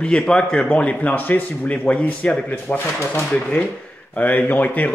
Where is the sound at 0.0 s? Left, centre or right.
Centre.